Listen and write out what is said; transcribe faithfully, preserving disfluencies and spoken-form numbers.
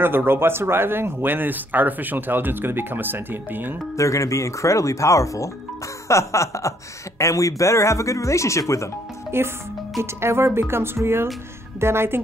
Are the robots arriving? When is artificial intelligence gonna become a sentient being? They're gonna be incredibly powerful. And we better have a good relationship with them. If it ever becomes real, then I think